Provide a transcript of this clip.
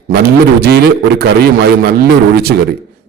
നല്ല രുചിയിൽ ഒരു കറിയുമായി നല്ലൊരു ഒഴിച്ചു കറി.